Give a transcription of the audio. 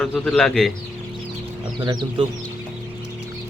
যদি লাগে আপনারা কিন্তু।